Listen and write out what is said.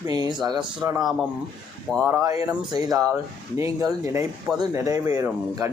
சகஸ்ரநாமம் பாராயணம் செய்தால் நீங்கள் நினைப்பது நிறைவேறும்.